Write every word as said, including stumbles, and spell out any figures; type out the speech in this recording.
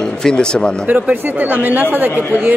Fin de semana. Pero persiste la amenaza de que pudiera.